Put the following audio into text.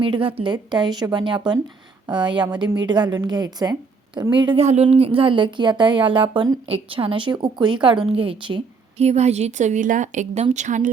मीठ घातले त्या हिशोबाने आपण यामध्ये मीठ घालून घ्यायचं आहे. तर मीठ घालून झालं की आता याला आपण एक छान अशी उकळी काढून घ्यायची. ही भाजी चवीला एकदम छान.